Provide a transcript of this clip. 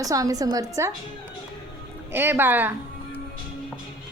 स्वामी समर्थचा. ए बाळा.